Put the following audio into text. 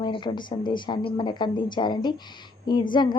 సందేశాన్ని మనకు అందించారండి. ఈ నిజంగా.